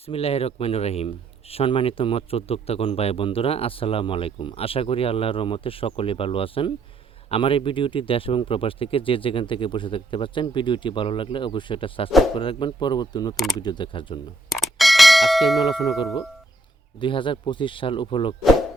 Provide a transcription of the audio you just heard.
বিসমিল্লাহির রহমানির রহিম। সম্মানিত মৎস্য উদ্যোক্তাগণ ভাই বন্ধুরা, আসসালামু আলাইকুম। আশা করি আল্লাহর রহমতে সকলে ভালো আছেন। আমার এই ভিডিওটি দেশ এবং প্রবাস থেকে যে যেখান থেকে বসে দেখতে পাচ্ছেন, ভিডিওটি ভালো লাগলে অবশ্যই এটা সাবস্ক্রাইব করে রাখবেন পরবর্তী নতুন ভিডিও দেখার জন্য। আজকে আমি আলোচনা করব 2025 সাল উপলক্ষে।